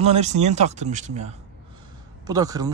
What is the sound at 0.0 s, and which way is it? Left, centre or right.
Speech, right.